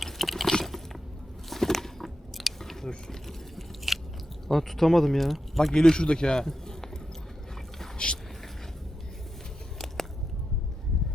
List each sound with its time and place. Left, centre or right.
0.0 s biting: centre
4.4 s speech: centre
5.7 s speech: centre
6.4 s a sound: centre
7.9 s boat: left
9.7 s a sound: centre